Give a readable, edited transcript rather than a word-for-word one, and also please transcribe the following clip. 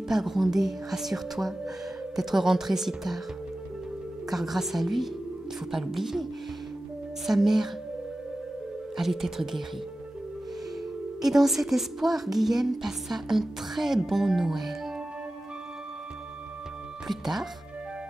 Pas grondé, rassure-toi, d'être rentré si tard. Car grâce à lui, il ne faut pas l'oublier, sa mère allait être guérie. Et dans cet espoir, Guillem passa un très bon Noël. Plus tard,